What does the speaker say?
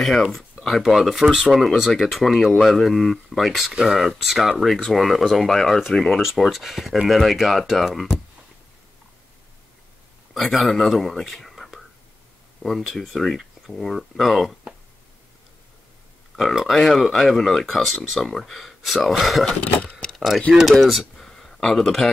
I bought the first one that was like a 2011 Scott Riggs one that was owned by R3 Motorsports, and then I got another one. I can't remember. 1, 2, 3, 4. No, I don't know. I have another custom somewhere. So here it is out of the pack.